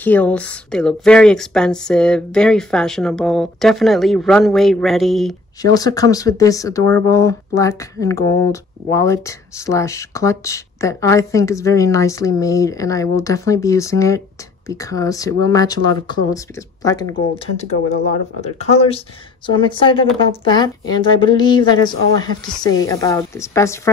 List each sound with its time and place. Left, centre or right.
0.0 s speech: centre
5.6 s speech: centre
18.4 s speech: left